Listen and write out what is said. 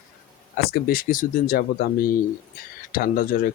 আজকে বেশ কিছুদিন যাবৎ আমি ঠান্ডা জ্বরে।